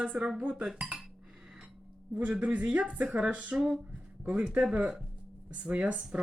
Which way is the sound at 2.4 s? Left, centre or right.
Right.